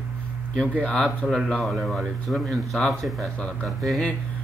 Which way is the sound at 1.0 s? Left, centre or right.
Centre.